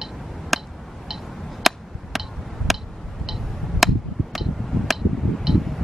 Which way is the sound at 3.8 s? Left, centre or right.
Centre.